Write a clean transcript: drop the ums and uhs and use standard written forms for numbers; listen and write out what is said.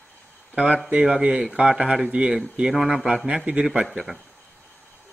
තවත් ඒ වගේ කාට හරි තියෙනවා නම් ප්‍රශ්නයක් ඉදිරිපත් කරන්න.